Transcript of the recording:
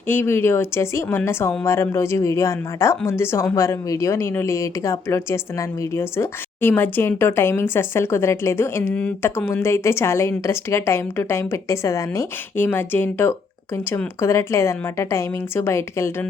ఈ వీడియో వచ్చేసి మొన్న సోమవారం రోజు వీడియో అనమాట. ముందు సోమవారం వీడియో నేను లేట్గా అప్లోడ్ చేస్తున్నాను వీడియోస్. ఈ మధ్య ఏంటో టైమింగ్స్ అస్సలు కుదరట్లేదు. ఇంతకు ముందు అయితే చాలా ఇంట్రెస్ట్గా time to time పెట్టేసేదాన్ని. ఈ మధ్య ఏంటో కొంచెం కుదరట్లేదు అనమాట టైమింగ్స్, బయటికి వెళ్ళడం.